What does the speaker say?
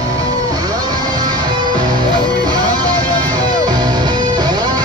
(no speech)